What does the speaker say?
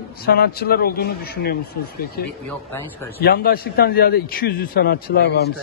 Sanatçılar olduğunu düşünüyor musunuz peki? Yok, ben hiç karışmam. Yandaşlıktan ziyade iki yüzlü sanatçılar var mı?